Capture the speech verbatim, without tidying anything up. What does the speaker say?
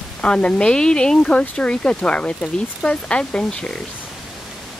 On the Made in Costa Rica tour with Avispa's Adventures.